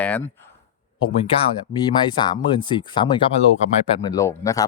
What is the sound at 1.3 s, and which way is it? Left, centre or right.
Speech, left.